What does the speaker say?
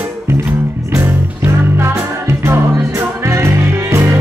Somebody's calling your name.